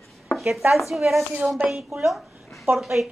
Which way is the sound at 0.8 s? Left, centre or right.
Centre.